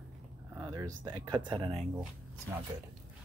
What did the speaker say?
It cuts at an angle. It's not good.